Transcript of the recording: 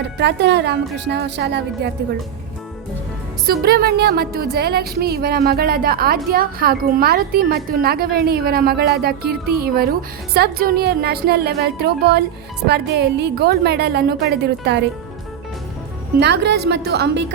ಪ್ರಾರ್ಥನಾ ರಾಮಕೃಷ್ಣ ಶಾಲಾ ವಿದ್ಯಾರ್ಥಿಗಳು. ಸುಬ್ರಹ್ಮಣ್ಯ ಮತ್ತು ಜಯಲಕ್ಷ್ಮಿ ಇವರ ಮಗಳಾದ ಆದ್ಯ ಹಾಗೂ ಮಾರುತಿ ಮತ್ತು ನಾಗವೇಣಿ ಇವರ ಮಗಳಾದ ಕೀರ್ತಿ ಇವರು sub junior national level throwball ಸ್ಪರ್ಧೆಯಲ್ಲಿ ಗೋಲ್ಡ್ ಮೆಡಲ್ ಅನ್ನು ಪಡೆದಿರುತ್ತಾರೆ. ನಾಗರಾಜ್ ಮತ್ತು ಅಂಬಿಕಾ.